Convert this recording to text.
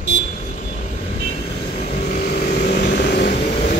(no speech)